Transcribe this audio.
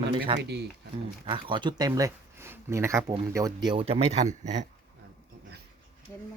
มันไม่ชัด ค่อยดีครับ อ่ะขอชุดเต็มเลย นี่นะครับผมเดี๋ยวจะไม่ทันนะฮะ อ่านต้องอ่าน เห็น